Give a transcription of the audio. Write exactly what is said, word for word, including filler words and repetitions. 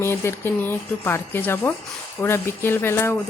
মেয়েদেরকে নিয়ে একটু পার্কে যাব। ওরা বিকেলবেলা ওদের।